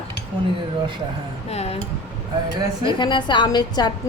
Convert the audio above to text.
পনিরের রসা, হ্যাঁ। হ্যাঁ। আর এটা আছে? এখানে আছে আমের চাটনি।